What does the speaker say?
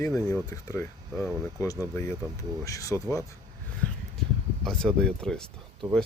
Отих три, та, вони кожна дає там по 600 Вт, а ця дає 300. То весь